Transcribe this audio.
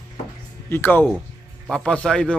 Ikaw, papa side.